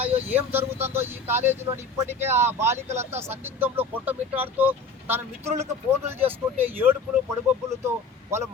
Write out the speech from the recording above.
ఏం జరుగుతుందో ఈ కాలేజీలోని ఇప్పటికే ఆ బాలికలంతా సందిగ్ధంలో కొట్టమిట్టాడుతూ తన మిత్రులకు ఫోన్లు చేసుకుంటే ఏడుపులు పడిబొబ్బులతో వాళ్ళు.